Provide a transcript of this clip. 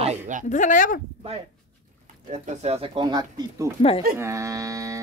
Entonces la llamo. Vaya. Esto se hace con actitud. Vaya.